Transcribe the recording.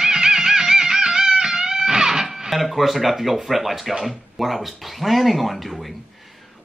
And of course I got the old fret lights going. What I was planning on doing